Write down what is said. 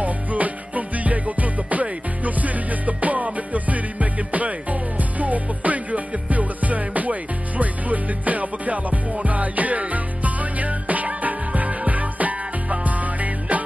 All good from Diego to the Bay. Your city is the bomb if your city making pay. Throw up a finger if you feel the same way. Straight putting it down for California, yeah. California.